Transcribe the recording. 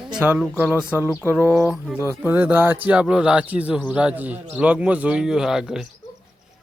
ચાલુ કરો, ચાલુ કરો. પણ રાંચી, આપણો રાંચી જોવું, રાંચી બ્લોગમાં જોયું આગળ.